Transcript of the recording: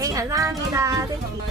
네, 감사합니다.